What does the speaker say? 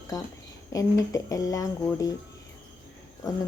എന്നിട്ട് എല്ലാം കൂടി ഒന്ന്.